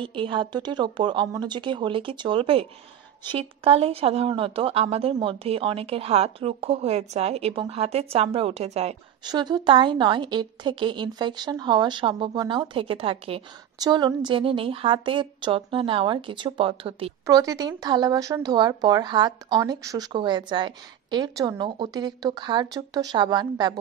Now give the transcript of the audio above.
এই হাত দুটির ওপর অমনোযোগী হলে কি চলবে? শীতকালে সাধারণত আমাদের মধ্যেই অনেকের হাত রুক্ষ হয়ে যায় এবং হাতের চামড়া উঠে যায়। শুধু তাই নয়, এর থেকে ইনফেকশন হওয়ার সম্ভাবনাও থেকে থাকে। চলুন জেনে নেই হাতের যত্ন নেওয়ার কিছু পদ্ধতি। প্রতিদিন থালা বাসন ধোয়ার পর হাত অনেক শুষ্ক হয়ে যায়। এর জন্য অতিরিক্ত ক্ষারযুক্ত সাবান ব্যবহার।